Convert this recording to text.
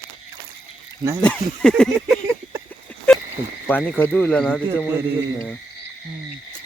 नाही नाही. पाणी खदूळला ना, त्याच्यामुळे दिसत नाही.